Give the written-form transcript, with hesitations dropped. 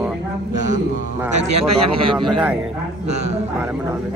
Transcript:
เหรออ๋อ มา แต่เสียงก็ยังแหบ นอนไม่ได้ไง อ่า มาแล้วมันนอนไม่ได้